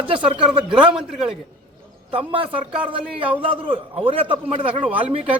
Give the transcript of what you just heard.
ರಾಜ್ಯ ಸರ್ಕಾರದ ಗೃಹ ಮಂತ್ರಿಗಳಿಗೆ ತಮ್ಮ ಸರ್ಕಾರದಲ್ಲಿ ಯಾವುದಾದ್ರೂ ಅವರೇ ತಪ್ಪು ಮಾಡಿದ ಕಾರಣ ವಾಲ್ಮೀಕಿ.